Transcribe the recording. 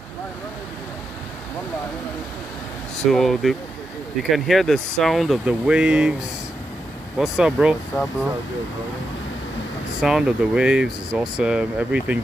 So you can hear the sound of the waves. What's up, bro? What's up, bro? Sound of the waves is awesome. Everything.